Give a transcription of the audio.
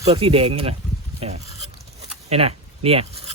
เปลือกสีแดงนี่นะ เห็นไหมเนี่ย